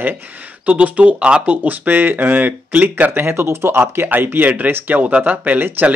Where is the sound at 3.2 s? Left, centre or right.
Right.